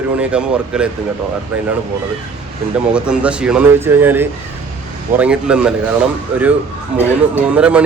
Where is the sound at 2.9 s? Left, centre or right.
Centre.